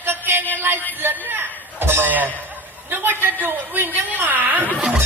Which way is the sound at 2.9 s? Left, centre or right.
Right.